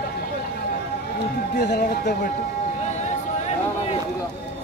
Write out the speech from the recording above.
DSLR.